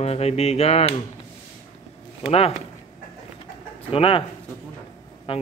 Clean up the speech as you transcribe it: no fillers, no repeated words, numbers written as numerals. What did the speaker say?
Mga kaibigan. Ito na. Ito na. Ang